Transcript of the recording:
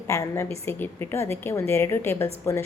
ಪ್ಯಾನ್ನ ಬಿಸಿಗಿಟ್ಬಿಟ್ಟು ಅದಕ್ಕೆ ಒಂದೆರಡು ಟೇಬಲ್ ಸ್ಪೂನಷ್ಟು.